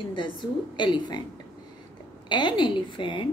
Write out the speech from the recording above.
In the zoo, elephant. An elephant.